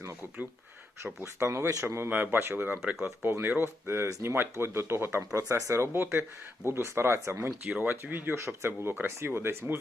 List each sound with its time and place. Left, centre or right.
1.2 s speech: right
2.0 s speech: right
5.3 s speech: right
7.7 s speech: right